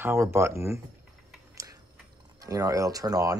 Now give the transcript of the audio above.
Power button, you know, it'll turn on.